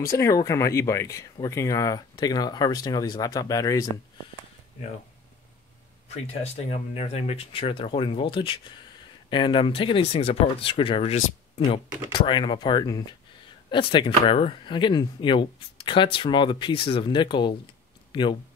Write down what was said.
I'm sitting here working on my e-bike, harvesting all these laptop batteries and, you know, pre-testing them and everything, making sure that they're holding voltage. And I'm taking these things apart with the screwdriver, just, you know, prying them apart, and that's taking forever. I'm getting, you know, cuts from all the pieces of nickel, you know,